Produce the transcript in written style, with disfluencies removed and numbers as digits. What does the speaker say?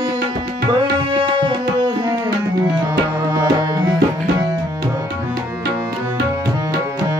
बड़ी उम्र है तुम्हारी।